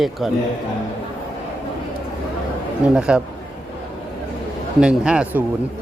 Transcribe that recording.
ขก่อน นี่นะครับ 150